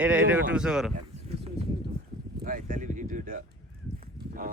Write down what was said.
এটা একটু উঁচু করো। ভাই, তাহলে ভিডিওটা।